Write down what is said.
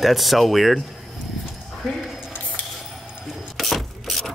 That's so weird.